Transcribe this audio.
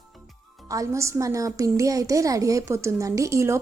Almost మన పిండి అయితే రెడీ అయిపోతుందండి. ఈలోపు.